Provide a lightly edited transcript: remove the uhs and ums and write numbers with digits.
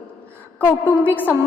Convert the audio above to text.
कौटुंबिक.